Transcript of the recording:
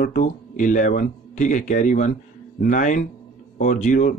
2 11, ठीक है, कैरी 1, 9 और 0।